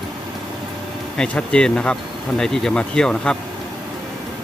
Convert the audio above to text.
ให้ชัดเจนนะครับ ท่านใดที่จะมาเที่ยวนะครับ